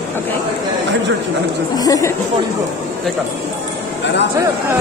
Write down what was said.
Okay. I'm joking, I'm joking. Before you go, take one.